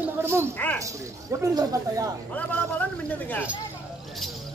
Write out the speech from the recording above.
மகுடமும் எப்படி இருக்கிற பார்த்தாயா? பல பல பலன்னு மின்னுதுங்க.